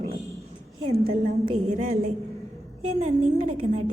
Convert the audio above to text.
എന്തെല്ലാം പേരല്ലേ. എന്നാൽ നിങ്ങളുടെയൊക്കെ നാട്ടിൽ.